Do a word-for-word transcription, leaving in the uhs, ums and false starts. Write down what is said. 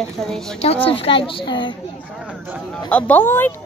For this. Don't subscribe to her. A boy.